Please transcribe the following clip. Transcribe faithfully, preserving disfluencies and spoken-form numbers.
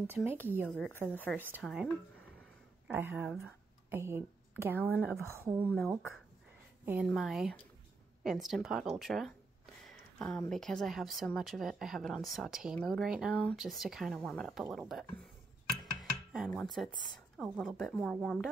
To make yogurt for the first time, I have a gallon of whole milk in my Instant Pot Ultra. Um, because I have so much of it, I have it on saute mode right now just to kind of warm it up a little bit. And once it's a little bit more warmed up,